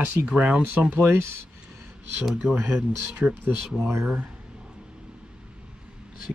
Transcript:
Ground someplace. So go ahead and strip this wire. See,